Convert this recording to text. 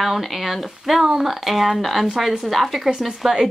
Down and film, and I'm sorry this is after Christmas, but it